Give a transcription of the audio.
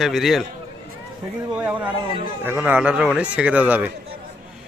Real এখন 18 19 ছেঁকে দেওয়া যাবে।